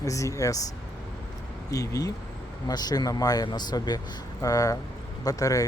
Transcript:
ZS EV. Машина має на собі батарею.